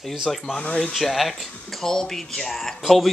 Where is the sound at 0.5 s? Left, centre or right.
Left.